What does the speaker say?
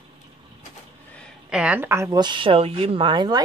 And I will show you my